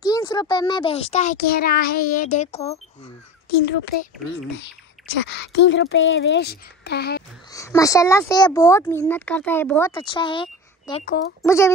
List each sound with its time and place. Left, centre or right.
0.0 s a child's voice: centre
3.6 s speech: left
5.0 s a sound: centre
5.3 s speech: left
7.5 s speech: centre
11.1 s a child's voice: left
11.4 s speech: centre